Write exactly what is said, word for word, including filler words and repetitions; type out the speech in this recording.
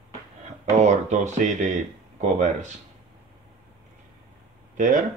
Or those C D covers there.